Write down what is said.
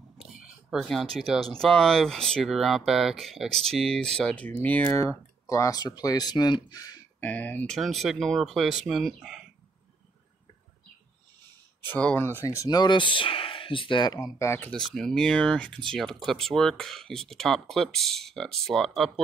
Working on 2005 Subaru Outback XT Sideview mirror, glass replacement, and turn signal replacement. So one of the things to notice is that on the back of this new mirror, you can see how the clips work. These are the top clips that slot upward.